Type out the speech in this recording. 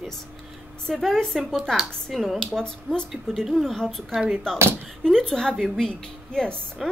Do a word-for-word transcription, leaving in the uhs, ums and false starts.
This. It's a very simple task, you know, but most people, they don't know how to carry it out. You need to have a wig, yes. Mm?